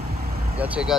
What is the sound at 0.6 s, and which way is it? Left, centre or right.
Speech, centre.